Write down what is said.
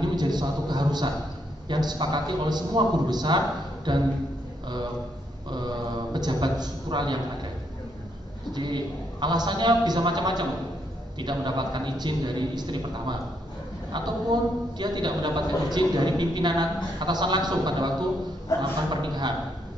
Ini menjadi suatu keharusan yang disepakati oleh semua guru besar dan pejabat struktural yang ada. Jadi alasannya bisa macam-macam, tidak mendapatkan izin dari istri pertama, ataupun dia tidak mendapatkan izin dari pimpinan atasan langsung pada waktu melakukan pernikahan.